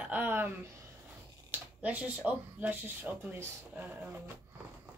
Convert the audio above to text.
Let's just open these.